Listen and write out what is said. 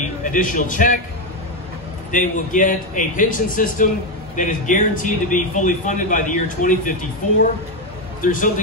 Additional check. They will get a pension system that is guaranteed to be fully funded by the year 2054 through something.